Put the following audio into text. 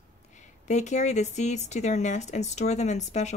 They carry the seeds to their nest and store them in special